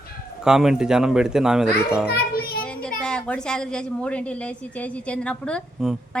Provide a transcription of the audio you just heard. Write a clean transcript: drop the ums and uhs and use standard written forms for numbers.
Comment జనం పెడితే నా మీద అడుగుతా. ఏం చెప్పా, గొడి చాకరీ చేసి మూడింటికి లేచి చేసి చెందినప్పుడు.